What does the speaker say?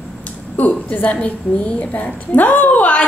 Ooh. Does that make me a bad kid? No, I